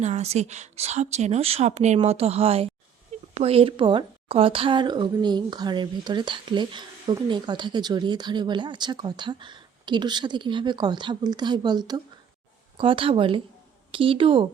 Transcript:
না আসে, সব যেন স্বপ্নের মতো হয়। এরপর কথা আর অগ্নি ঘরের ভেতরে থাকলে অগ্নি কথাকে জড়িয়ে ধরে বলে, আচ্ছা কথা, কিডুর সাথে কীভাবে কথা বলতে হয় বলতো? কথা বলে, কিডো?